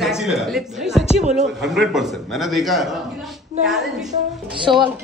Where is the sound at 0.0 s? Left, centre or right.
Centre.